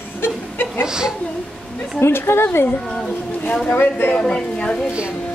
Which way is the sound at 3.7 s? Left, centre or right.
Left.